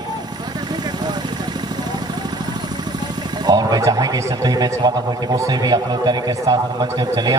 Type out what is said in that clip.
और मैं चाहेंगे इस चलते ही मैच के बाद अपनी टीमों से भी आप लोग करेंगे साथ मंच के चले।